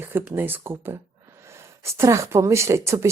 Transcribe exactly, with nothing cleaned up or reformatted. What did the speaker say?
Niechybnej zguby. Strach pomyśleć, co by.